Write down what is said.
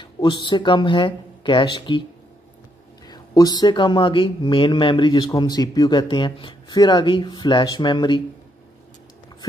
उससे कम है कैश की, उससे कम आ गई मेन मेमोरी जिसको हम CPU कहते हैं, फिर आ गई फ्लैश मेमोरी।